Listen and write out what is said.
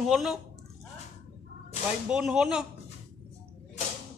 ហ៊ុននោះ បាយ4ហ៊ុននោះ។